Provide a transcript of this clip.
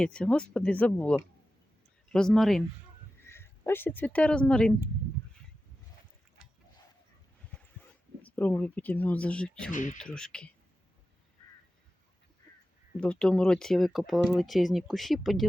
Господи, забула. Розмарин. Бачите, цвіте розмарин. Спробую потім його заживцюю трошки. Бо в тому році я викопала величезні кущі, поділила.